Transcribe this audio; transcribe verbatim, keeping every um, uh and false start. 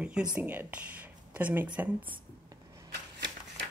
Using it. Does it make sense?